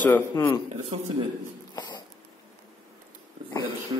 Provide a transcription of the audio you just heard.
Ja, das funktioniert nicht. Das ist ja das Schöne.